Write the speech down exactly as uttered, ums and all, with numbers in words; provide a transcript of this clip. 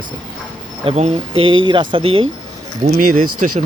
এবং এই রাস্তা দিয়েই ভূমি রেজিস্ট্রেশন।